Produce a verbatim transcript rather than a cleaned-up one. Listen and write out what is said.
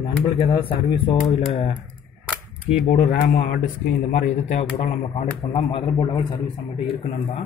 நண்பர்களுக்கு ஏதாவது சர்வீஸோ இல்லை keyboard, RAM, heart disc இந்த மாதிரி எது தேவைப்பட்டாலும் நம்மளை காண்டாக்ட் பண்ணலாம். Mother board level service நம்மகிட்ட இருக்குது நண்பா.